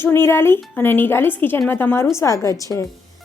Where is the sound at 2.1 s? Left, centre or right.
Left.